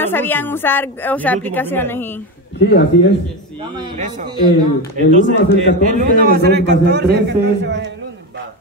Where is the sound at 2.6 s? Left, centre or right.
Left.